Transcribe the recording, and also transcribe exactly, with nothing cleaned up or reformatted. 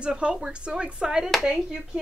Of Hope. We're so excited. Thank you, Kim.